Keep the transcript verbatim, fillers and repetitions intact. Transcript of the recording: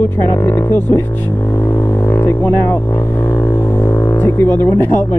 Try not to hit the kill switch. Take one out. Take the other one out. My